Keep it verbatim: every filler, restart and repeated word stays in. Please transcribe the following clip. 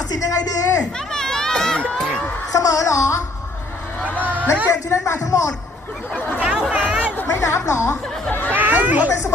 สินยังไงดี เสมอเหรอ และเกมที่เล่นมาทั้งหมด ไม่นับเหรอ ให้ถือว่าเป็นเสมอ